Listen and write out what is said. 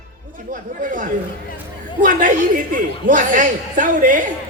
มึงสินวดมึงไม่นวด นวดได้อีหลีติ นวดได้ เศร้าเด้